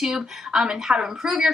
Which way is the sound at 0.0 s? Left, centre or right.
Centre.